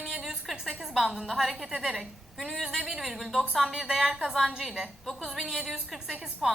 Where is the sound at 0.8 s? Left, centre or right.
Centre.